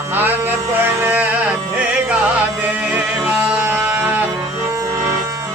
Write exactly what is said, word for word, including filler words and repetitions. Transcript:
लहानपण भेगा देवा.